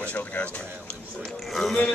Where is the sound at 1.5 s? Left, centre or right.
Centre.